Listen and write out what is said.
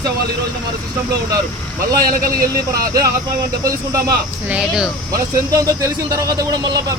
వాళ్ళు ఈ రోజున మన సిస్టంలో ఉన్నారు. మళ్ళా వెనకాలకి వెళ్ళి మన అదే ఆత్మాభిమానం దెబ్బతీసుకుంటామా? లేదు. మన స్ట్రెంత్ అంతా తెలిసిన తర్వాత కూడా మళ్ళీ.